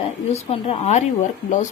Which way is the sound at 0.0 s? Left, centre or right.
Left.